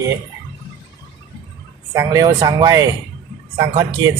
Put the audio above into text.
สั่งเร็วสั่งไว สั่งคอนกรีต